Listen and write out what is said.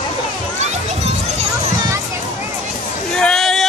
Yeah.